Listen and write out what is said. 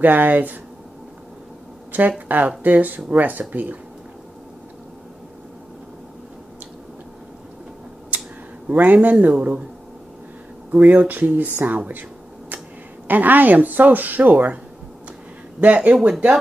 Guys, check out this recipe. Ramen noodle grilled cheese sandwich. And I am so sure that it would